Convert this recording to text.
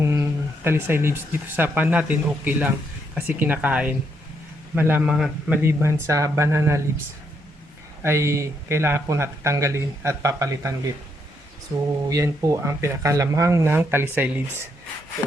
Talisay leaves dito sa pan natin, okay lang kasi kinakain. Malamang maliban sa banana leaves ay kailangan po natin tanggalin at papalitan ulit. So yan po ang pinakalamang ng talisay leaves. So,